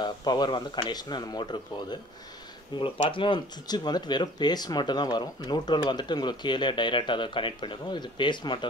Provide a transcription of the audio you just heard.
Power வந்து connection அந்த மோட்டருக்கு போகுது. உங்களுக்கு பார்த்தீங்கன்னா அந்த சுவிட்சுக்கு வந்துட்டு வெறும் பேஸ் மட்டும் தான் வரும். நியூட்ரல் வந்துட்டு உங்களுக்கு கீழே டைரெக்டாக அதை கனெக்ட் பண்ணிடும். இது பேஸ் மட்டும்.